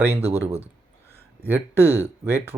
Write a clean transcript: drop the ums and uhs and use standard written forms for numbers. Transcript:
மறைந்து வருவது. 8 வேற்று.